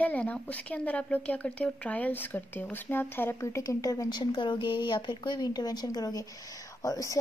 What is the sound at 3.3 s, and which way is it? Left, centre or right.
Speech, left.